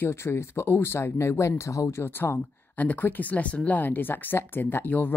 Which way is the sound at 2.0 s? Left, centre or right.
Left.